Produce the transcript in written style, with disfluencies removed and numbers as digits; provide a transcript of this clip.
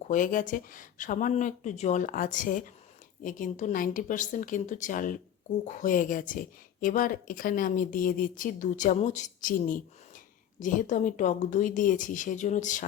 হয়ে গেছে, সামান্য একটু জল আছে, এ কিন্তু 90% কিন্তু চাল কুক হয়ে গেছে। এবার এখানে আমি দিয়ে দিচ্ছি 2 চামচ চিনি। যেহেতু আমি টক দই দিয়েছি সেজন্য।